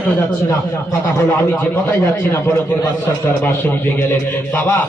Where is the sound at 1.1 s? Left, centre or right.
Left.